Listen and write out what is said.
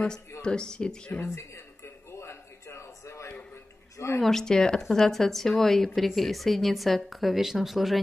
Сиддхи. Вы можете отказаться от всего и присоединиться к вечному служению.